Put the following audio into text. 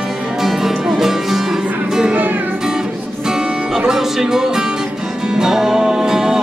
Adore ao Senhor.